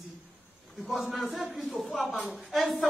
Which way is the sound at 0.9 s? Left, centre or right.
Centre.